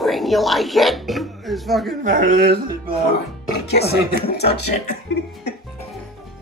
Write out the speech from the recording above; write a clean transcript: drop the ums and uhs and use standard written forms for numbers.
You like it? It's fucking better, isn't it, Bob? Kiss it, touch it.